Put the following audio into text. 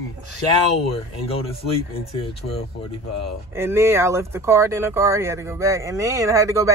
Shower and go to sleep until 12:45. And then I left the card in the car. He had to go back. And then I had to go back.